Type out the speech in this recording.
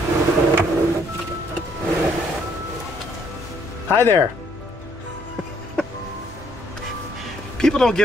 Hi there. People don't give